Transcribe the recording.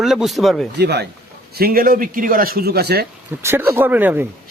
করলে বুঝতে পারবে। জি ভাই, সিঙ্গেলেও বিক্রি করার সুযোগ আছে। সেটা তো করবেন আপনি।